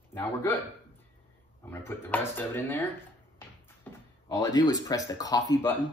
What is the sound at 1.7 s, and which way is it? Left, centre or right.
Speech, centre.